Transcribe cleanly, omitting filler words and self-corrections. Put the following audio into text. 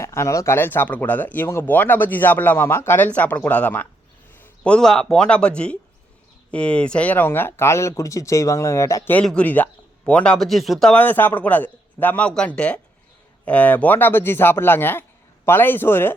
அதனால் கடையில் சாப்பிடக்கூடாது. இவங்க போண்டா பஜ்ஜி சாப்பிட்லாமாம்மா, கடையில் சாப்பிடக்கூடாதாம்மா? பொதுவாக போண்டா பஜ்ஜி செய்கிறவங்க காலையில் குடிச்சிட்டு செய்வாங்களான்னு கேட்டால் கேள்விக்குறி தான். போண்டா பஜ்ஜி சுத்தமாகவே சாப்பிடக்கூடாது. இந்த அம்மா உட்காந்துட்டு போண்டா பஜ்ஜி சாப்பிட்லாங்க, பழைய சோறு.